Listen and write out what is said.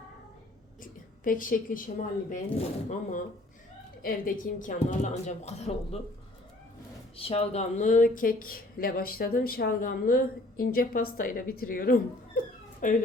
Pek şekli şemalini beğenmiyorum ama evdeki imkanlarla ancak bu kadar oldu. Şalgamlı kekle başladım. Şalgamlı ince pastayla bitiriyorum. Öyle.